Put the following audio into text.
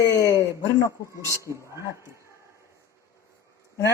भरणं खूप मुश्किल आहे ना ते.